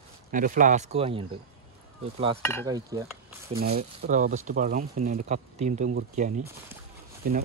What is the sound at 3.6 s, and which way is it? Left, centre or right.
Speech, right.